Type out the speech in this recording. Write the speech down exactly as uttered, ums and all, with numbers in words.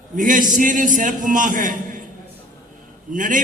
மிக சீரும் சிறப்புமாக நடை.